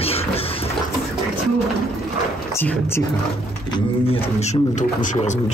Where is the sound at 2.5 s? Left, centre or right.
Centre.